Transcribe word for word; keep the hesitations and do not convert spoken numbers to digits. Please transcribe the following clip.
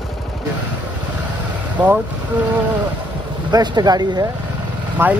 बहुत बेस्ट गाड़ी है। माइलेज।